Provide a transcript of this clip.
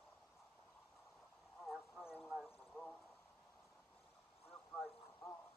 Hamstring nice and loose. Hip nice and loose.